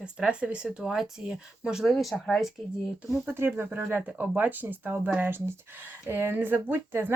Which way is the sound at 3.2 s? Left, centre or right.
Right.